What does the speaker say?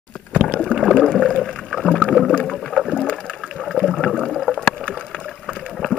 (no speech)